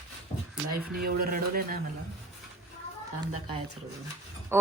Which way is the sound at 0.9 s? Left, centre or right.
Right.